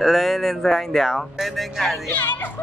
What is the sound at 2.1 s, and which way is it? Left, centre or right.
Speech, left.